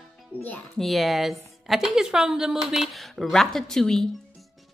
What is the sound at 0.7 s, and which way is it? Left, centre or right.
A woman's voice, centre.